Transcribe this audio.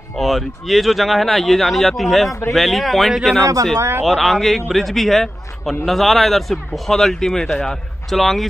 और ये जो जगह है ना, ये जानी जाती है वैली पॉइंट के नाम से। और आगे एक ब्रिज भी है और नज़ारा इधर से बहुत अल्टीमेट है यार। चलो आगे।